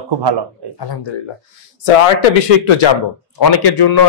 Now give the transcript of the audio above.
খুব ভালো। আলহামদুলিল্লাহ। স্যার, আরেকটা বিষয় একটু জানবো, অনেকের জন্য।